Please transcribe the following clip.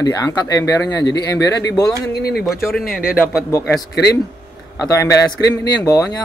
Diangkat embernya, jadi embernya dibolongin gini, dibocorin nih. Dia dapat box es krim atau ember es krim, ini yang bawahnya.